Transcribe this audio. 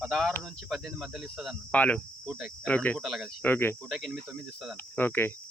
16 నుంచి 18 మధ్యలో ఇస్తుంది అన్న. పాలు. పూటకి. రెండు పూటలు కలిసి. పూటకి 8-9 ఇస్తుంది అన్న. ఓకే.